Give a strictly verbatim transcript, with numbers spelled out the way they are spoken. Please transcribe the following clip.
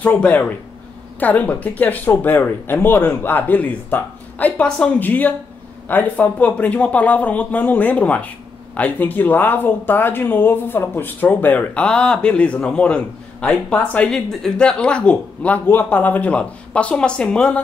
Strawberry. Caramba, o que que é strawberry? É morango. Ah, beleza, tá. Aí passa um dia, aí ele fala: "Pô, aprendi uma palavra ontem, mas não lembro mais." Aí ele tem que ir lá, voltar de novo, fala: "Pô, strawberry. Ah, beleza, não, morango." Aí passa, aí ele, ele largou, largou a palavra de lado. Passou uma semana,